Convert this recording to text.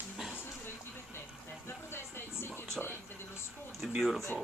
Sorry. The beautiful.